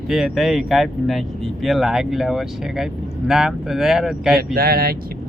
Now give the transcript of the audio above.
તે તઈ કાપી નાખી હતી પેલા, આગલા વર્ષે કાપી ના, આમ તો તૈયાર જ કાપી. દાળ આખી.